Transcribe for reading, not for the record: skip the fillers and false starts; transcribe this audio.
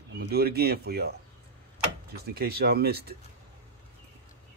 I'm gonna do it again for y'all, just in case y'all missed it.